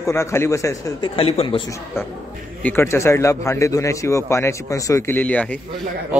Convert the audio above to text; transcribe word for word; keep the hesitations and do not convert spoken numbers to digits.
कोणा खाली बसायचं असेल ते खाली पण बसू शकता. इकडच्या साईडला भांडे धुण्याची व पाण्याची पण सोय केलेली आहे.